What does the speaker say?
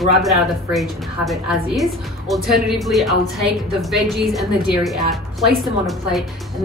Grab it out of the fridge and have it as is. Alternatively, I'll take the veggies and the dairy out, place them on a plate, and